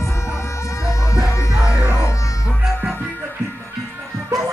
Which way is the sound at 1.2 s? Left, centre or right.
Centre.